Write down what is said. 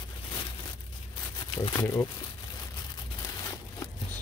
Open it up.